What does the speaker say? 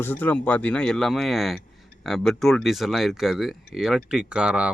வருஷத்தில் பார்த்தீங்கன்னா எல்லாமே பெட்ரோல் டீசல்லாம் இருக்காது, எலக்ட்ரிக் காராக.